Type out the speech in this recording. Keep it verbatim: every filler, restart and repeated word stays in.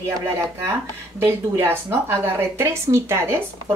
Voy a hablar acá del durazno. Agarré tres mitades.